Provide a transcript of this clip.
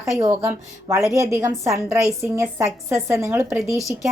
യോഗം, വളരെയധികം sunrising, success, നിങ്ങൾ പ്രതീക്ഷിക്കാത്ത.